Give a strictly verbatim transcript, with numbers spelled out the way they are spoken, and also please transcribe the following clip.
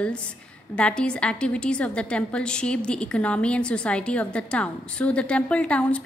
That is, activities of the temple shape the economy and society of the town. So the temple towns.